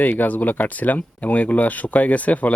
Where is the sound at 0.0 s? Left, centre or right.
Left.